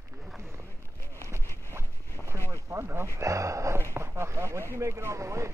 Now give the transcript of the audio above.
It was fun though. Once you make it all the way.